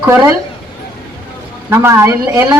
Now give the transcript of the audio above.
குரல் நம்ம எல்லா.